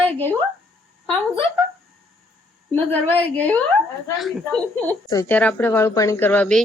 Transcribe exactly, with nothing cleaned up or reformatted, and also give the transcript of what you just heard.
ગઈ હો, આમ જો તો નજર વહી ગઈ હો. તો અત્યારે આપણે વાળું પાણી કરવા બે.